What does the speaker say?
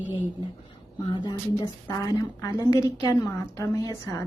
കഴിയുകയില്ല. മാതാവിന്റെ സ്ഥാനം അലങ്കരിക്കാൻ മാത്രമേ.